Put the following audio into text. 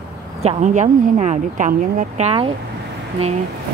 Chọn giống như thế nào để trồng giống lá trái nè.